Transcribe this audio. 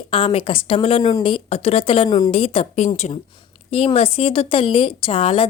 ఆమె కష్టముల నుండి, అతురతల నుండి తప్పించును. ఈ మసీదు తల్లి చాలా.